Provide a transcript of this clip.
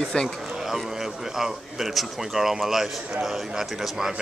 You think? I've been a true point guard all my life, and I think that's my advantage.